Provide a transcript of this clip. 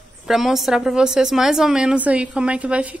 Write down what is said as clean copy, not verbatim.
Pra mostrar pra vocês mais ou menos aí como é que vai ficar.